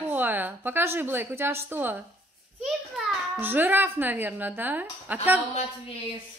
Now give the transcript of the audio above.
Покажи, Блейк, у тебя что? Жираф, наверное, да? А у Матвея.